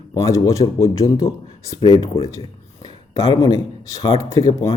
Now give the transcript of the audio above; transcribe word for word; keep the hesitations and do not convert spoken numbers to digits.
পাঁচ বছর পর্যন্ত স্প্রেড করেছে। তার মানে ষাট থেকে পাঁচ।